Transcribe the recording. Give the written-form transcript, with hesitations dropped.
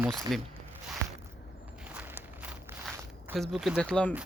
মুসলিম। ফেসবুকে দেখলাম।